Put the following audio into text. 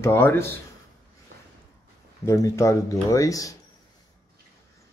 Dormitórios. Dormitório 2.